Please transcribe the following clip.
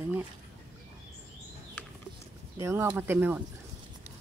เนี่ย เดี๋ยวงอกมาเต็มไปหมด